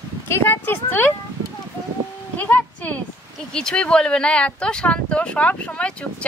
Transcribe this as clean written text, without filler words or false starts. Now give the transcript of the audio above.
কি খাচ্ছিস তুই? কি খাচ্ছিস? কি কিছুই বলবে না, এত শান্ত, সব সময় চুপচাপ।